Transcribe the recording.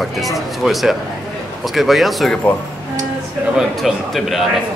Faktiskt. Så får vi se. Vad är Jens sugen på? Jag var en töntig bräda.